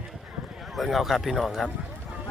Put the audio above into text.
เบิ่งเอาครับพี่น้องครับ